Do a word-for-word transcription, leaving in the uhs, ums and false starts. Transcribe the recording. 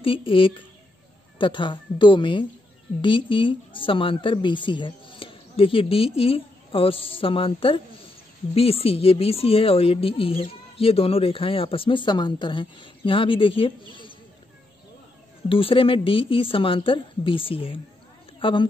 एक तथा दो में डी ई समांतर बी सी है। देखिए डी ई और समांतर बी सी, ये बी सी है और ये डी ई है, ये दोनों रेखाएं आपस में समांतर हैं। यहाँ भी देखिए दूसरे में डी ई समांतर बी सी है। अब हम।